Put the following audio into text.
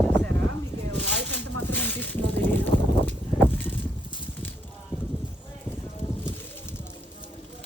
చూసారా? మీకు వాయిస్ ఎంత మాత్రం వినిపిస్తుందో తెలియదు.